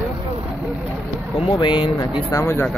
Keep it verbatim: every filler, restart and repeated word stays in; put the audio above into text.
Como ven, aquí estamos ya.